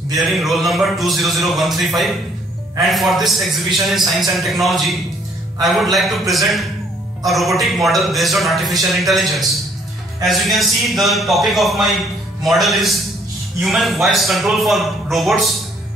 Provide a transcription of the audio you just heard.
Bearing roll number 200135, and for this exhibition in Science and Technology, I would like to present a robotic model based on artificial intelligence. As you can see, the topic of my model is human voice control for robots.